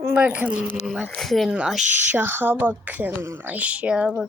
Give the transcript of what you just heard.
Bakın bakın, aşağı bakın, aşağı bakın.